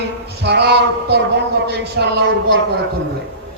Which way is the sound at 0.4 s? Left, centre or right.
Right.